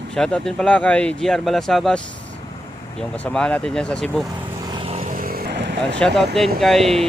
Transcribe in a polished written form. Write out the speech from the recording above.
Shoutout din pala kay GR Balasabas, yung kasamahan natin dyan sa Cebu. And shoutout din kay